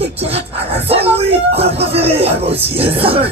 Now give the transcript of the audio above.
Quel pirate? Oh oui, mon préféré. Ah, moi aussi.